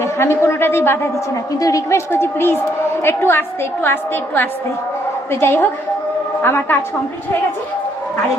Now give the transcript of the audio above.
আমি কোনোটাতেই বাধা দিচ্ছি না, কিন্তু রিকোয়েস্ট করছি প্লিজ একটু আস্তে, একটু আস্তে, একটু আস্তে। তো যাই হোক, আমার কাজ কমপ্লিট হয়ে গেছে। আর।